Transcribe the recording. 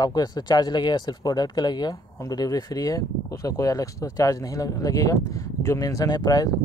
आपको इससे चार्ज लगेगा, सिर्फ प्रोडक्ट का लगेगा, home delivery free है, उसका कोई अलग से चार्ज नहीं लगेगा। जो मेंशन है प्राइस।